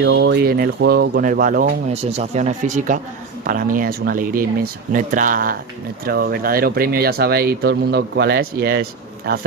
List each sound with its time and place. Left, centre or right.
0.0 s speech: right